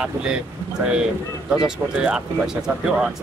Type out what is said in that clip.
आफूले चाहिँ जसको चाहिँ आर्थिक हैसियत छ त्यो अनुसार।